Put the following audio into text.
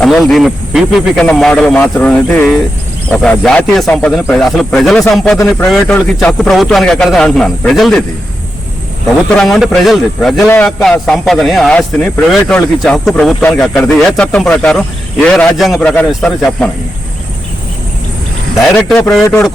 అందువల్ల దీన్ని పీపీపీ కింద మోడల్ మార్చడం అనేది ఒక జాతీయ సంపదని, అసలు ప్రజల సంపదని ప్రైవేట్ వాళ్ళకి ఇచ్చే హక్కు ప్రభుత్వానికి ఎక్కడదే అంటున్నాను. ప్రజలది ఇది, ప్రభుత్వ రంగం అంటే ప్రజలది. ప్రజల యొక్క సంపదని, ఆస్తిని ప్రైవేట్ వాళ్ళకి ఇచ్చే హక్కు ప్రభుత్వానికి ఎక్కడిది? ఏ చట్టం ప్రకారం, ఏ రాజ్యాంగం ప్రకారం ఇస్తారో చెప్పమని. డైరెక్ట్గా ప్రైవేట్ వాడు.